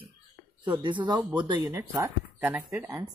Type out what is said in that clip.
So this is how both the units are connected and